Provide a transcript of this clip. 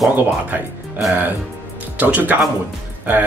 講個話題，走出家門。